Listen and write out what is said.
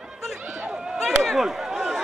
Gol.